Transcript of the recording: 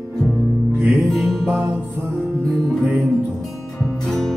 Che rimbalza nel vento.